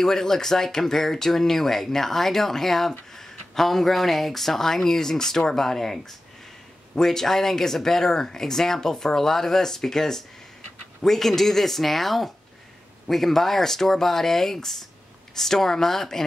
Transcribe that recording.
What it looks like compared to a new egg. Now, I don't have homegrown eggs, so I'm using store-bought eggs, which I think is a better example for a lot of us because we can do this now. We can buy our store-bought eggs, store them up, and